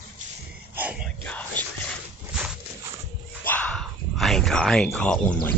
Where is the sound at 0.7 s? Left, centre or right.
Centre.